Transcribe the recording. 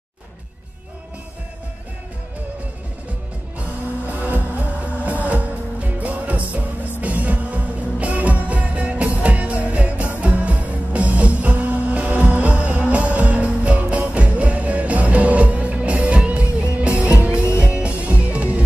(no speech)